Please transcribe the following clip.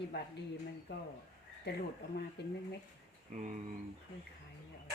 บัติดีมันก็จะหลุดออกมาเป็นเม็ด อืม ๆค่อยขายเอา